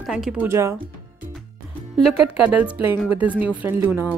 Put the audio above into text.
Thank you, Pooja. Look at Cuddles playing with his new friend Luna.